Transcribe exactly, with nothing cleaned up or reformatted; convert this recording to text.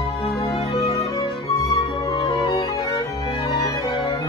(no speech)